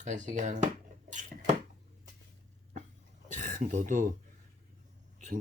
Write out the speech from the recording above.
간식이 하나. 참 너도.